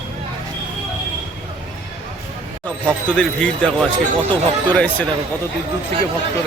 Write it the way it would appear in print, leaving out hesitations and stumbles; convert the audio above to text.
সব ভক্তদের ভিড় দেখো, আজকে কত ভক্তরা এসছে দেখো, কত দূর দূর থেকে ভক্তরা।